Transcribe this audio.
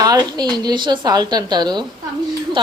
సాల్ట్ని ఇంగ్లీష్లో సాల్ట్ అంటారు.